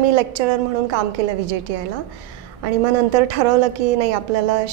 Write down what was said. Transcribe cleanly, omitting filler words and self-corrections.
मी lecturer म्हणून काम केलं VJTIला आणि मग नंतर ठरवलं की नाही, आपल्याला.